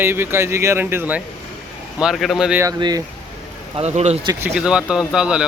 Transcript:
काही विकायची गॅरंटीच नाही मार्केटमध्ये. अगदी आता थोडंसं चिकचिकीचं वातावरण चालू झालं.